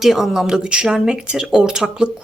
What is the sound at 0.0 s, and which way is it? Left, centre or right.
Speech, centre.